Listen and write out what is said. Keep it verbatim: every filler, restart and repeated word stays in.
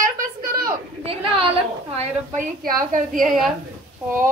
बस करो, देखना हालत। हाय रब्बा, ये क्या कर दिया यार। ओ।